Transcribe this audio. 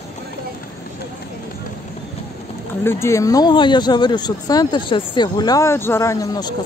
Людей много, я же говорю, что центр, сейчас все гуляют, жара немножко.